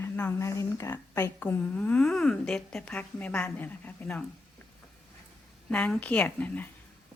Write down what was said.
น้องนารินก็ไปกลุ่ม เด็ดแต่ผักแม่บ้านเนี่ยนะคะพี่น้อง นางเขียดนั่นนะ